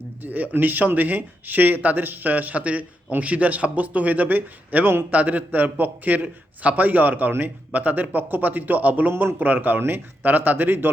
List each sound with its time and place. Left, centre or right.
0.2 s speech: right